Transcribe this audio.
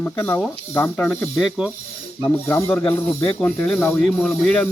ನಾವು ಗ್ರಾಮ ಠಾಣಕ್ಕೆ ಬೇಕು, ನಮ್ಮ ಗ್ರಾಮದವ್ರಿಗೆಲ್ರಿಗೂ ಬೇಕು ಅಂತೇಳಿ ನಾವು ಈ ಮೂಲ ಮೀಡಿಯಾ.